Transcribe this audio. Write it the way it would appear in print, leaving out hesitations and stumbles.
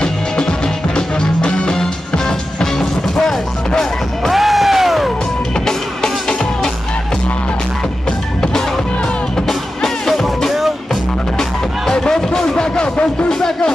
Fresh, fresh. Oh! Let's go, Michael. Hey, both crews back up, both crews back up.